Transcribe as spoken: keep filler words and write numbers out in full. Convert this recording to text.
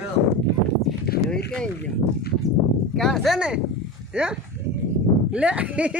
રોહિત ક્યાં ગયો? ક્યાં છે ને? હે લે.